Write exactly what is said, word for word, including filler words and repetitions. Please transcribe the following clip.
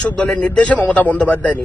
দলের নির্দেশে মমতা বন্দ্যোপাধ্যায়।